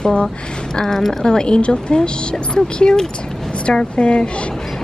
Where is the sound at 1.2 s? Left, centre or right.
Left.